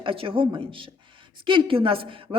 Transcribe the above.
А чого менше. Скільки у нас